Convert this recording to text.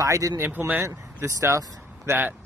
I didn't implement the stuff that